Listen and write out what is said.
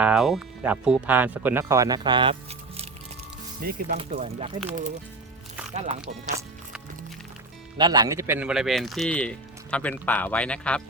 าวจากภูพานสกลนครนะครับ นี่คือบางส่วนอยากให้ดู ด้านหลังผมครับ ด้านหลังนี่จะเป็นบริเวณที่ทำเป็นป่าไว้นะครับ